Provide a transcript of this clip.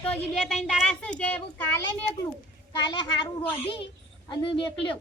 તો હજી 2-3 દાડા છે તે કાલે મેકલું, કાલે હારું રોધી અને મેકલ્યો.